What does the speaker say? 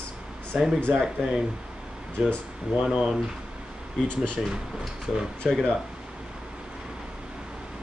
Same exact thing, just one on each machine. So check it out.